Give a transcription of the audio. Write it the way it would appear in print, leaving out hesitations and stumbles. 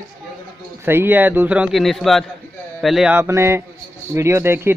सही है दूसरों की निस्बत। पहले आपने वीडियो देखी।